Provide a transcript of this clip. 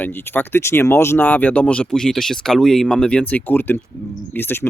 Faktycznie można, wiadomo, że później to się skaluje i mamy więcej kur, tym jesteśmy